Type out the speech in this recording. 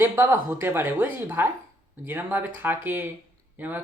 বাবা হতে পারে, বুঝেছিস ভাই, যেরমভাবে থাকে, যেরমভাবে।